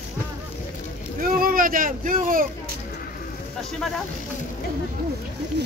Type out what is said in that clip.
2 euros, madame, 2 euros. Sachez, madame.